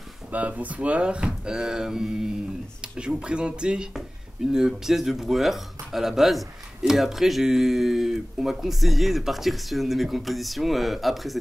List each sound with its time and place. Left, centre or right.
0.3 s speech: right; by 11.3 s centre